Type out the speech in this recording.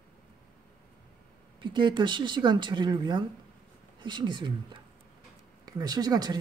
빅데이터 실시간 처리를 위한 핵심 기술입니다. 그러니까 실시간 처리.